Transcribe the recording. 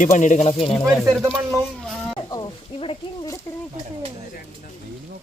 പണിയെടുക്കണ സീനാണ്. പരിസരത്തെ മണ്ണും. ഇവിടേക്ക് ഇങ്ങോട്ട്.